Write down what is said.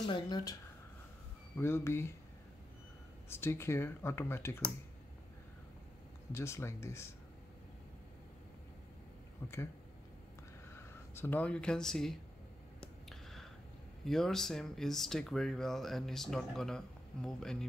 Magnet will be stick here automatically, just like this. Okay, so now you can see your SIM is stick very well and it's not gonna move any.